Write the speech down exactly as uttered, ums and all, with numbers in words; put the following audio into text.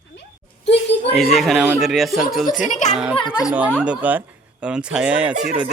এই যে এখানে আমাদের রিহার্সাল চলছে, প্রচণ্ড অন্ধকার, কারণ ছায়ায় আছি, রোদে।